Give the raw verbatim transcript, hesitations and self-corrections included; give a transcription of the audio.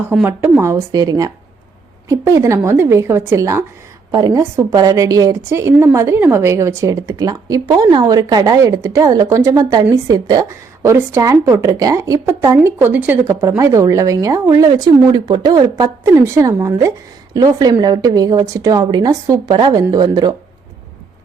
மட்டும் மாவு சேருங்க. இப்போ இதை நம்ம வந்து வேக வச்சிடலாம். பாருங்கள், சூப்பராக ரெடி ஆயிடுச்சு. இந்த மாதிரி நம்ம வேக வச்சு எடுத்துக்கலாம். இப்போது நான் ஒரு கடாய் எடுத்துட்டு அதில் கொஞ்சமாக தண்ணி சேர்த்து ஒரு ஸ்டாண்ட் போட்டிருக்கேன். இப்போ தண்ணி கொதிச்சதுக்கப்புறமா இதை உள்ளே வைங்க. உள்ளே வச்சு மூடி போட்டு ஒரு பத்து நிமிஷம் நம்ம வந்து லோ ஃப்ளேமில் விட்டு வேக வச்சுட்டோம் அப்படின்னா சூப்பராக வெந்து வந்துடும்.